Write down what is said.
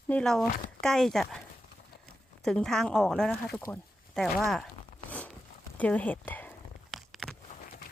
นี่เราใกล้จะ ถึงทางออกแล้วนะคะทุกคน แต่ว่า เจอเห็ด